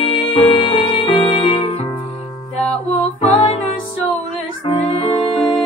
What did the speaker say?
That will find a soul is.